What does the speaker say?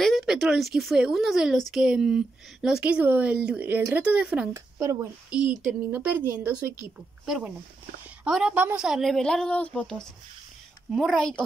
Petrolski fue uno de los que hizo el reto de Frank, pero bueno, y terminó perdiendo su equipo. Pero bueno, ahora vamos a revelar los votos. Murray.